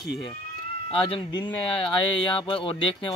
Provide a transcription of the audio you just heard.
है। आज हम दिन में आए यहाँ पर और देखने।